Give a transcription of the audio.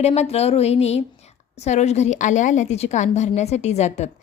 इकडे मात्र रोहिणी सरोज घरी आल्या आल्या तिचे कान भरण्यासाठी जातात.